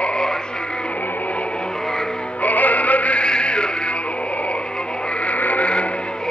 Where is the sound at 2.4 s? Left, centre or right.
Left.